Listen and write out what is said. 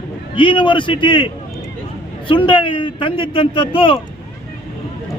University Sunda ತಂದಿದ್ದಂಥದ್ದು.